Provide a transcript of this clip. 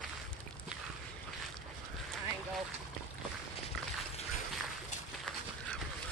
Fine, go.